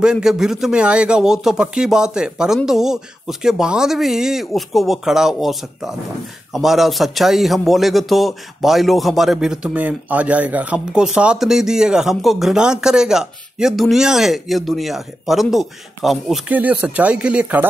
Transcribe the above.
Reuben के विरुद्ध में आएगा, वो तो पक्की बात है, परंतु उसके बाद भी उसको वो खड़ा हो सकता था। हमारा सच्चाई हम बोलेंगे तो भाई लोग हमारे विरुद्ध में आ जाएगा, हमको साथ नहीं दिएगा, हमको घृणा करेगा। ये दुनिया है, ये दुनिया है, परंतु हम उसके लिए सच्चाई के लिए खड़ा।